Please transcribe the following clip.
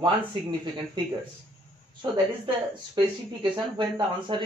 One significant figures. So that is the specification when the answer